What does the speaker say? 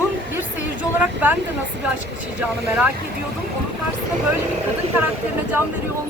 Bir seyirci olarak ben de nasıl bir aşk yaşayacağını merak ediyordum. Onun karşısında böyle bir kadın karakterine can veriyor olması.